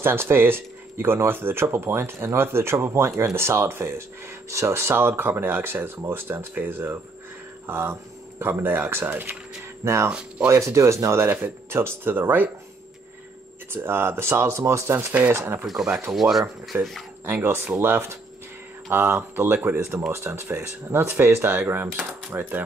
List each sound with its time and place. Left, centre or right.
0.0 s speech: right
9.8 s speech: right
13.7 s speech: right
15.6 s speech: centre
17.2 s speech: right